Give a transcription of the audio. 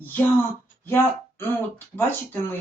Я, ну, от, бачите, мої.